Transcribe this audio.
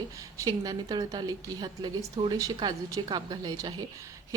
शेंगदाणे तळत आले की ह्यात लगेच थोडेसे काजूचे काप घालायचे आहे. हे.